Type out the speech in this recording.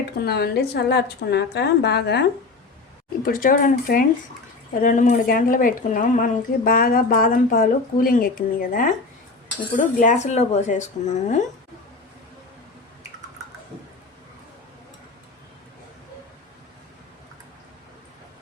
పెట్టుకుందామండి చల్లార్చుకున్నాక బాగా. ఇప్పుడు చూడండి ఫ్రెండ్స్, 2-3 గంటలు పెట్టుకున్నాం. మనకి బాగా బాదం పాలు కూలింగ్ ఎక్కింది కదా. ఇప్పుడు గ్లాసుల్లో పోసేసుకున్నాము.